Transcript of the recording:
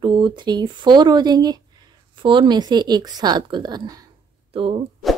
2 3 4 हो जाएंगे। 4 में से एक साथ गुजारना है, तो।